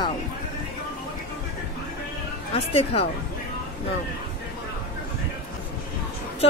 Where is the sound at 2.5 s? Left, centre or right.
Left.